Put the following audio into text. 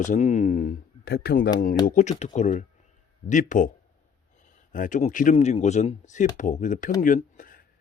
곳은 100평당 요 고추 특호를 4포, 조금 기름진 곳은 3포. 그래서 평균.